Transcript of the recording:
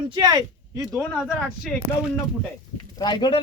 उंची आहे ही 2851 फूट आहे. रायगड.